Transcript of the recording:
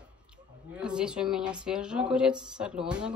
Здесь у меня свежий огурец, соленый.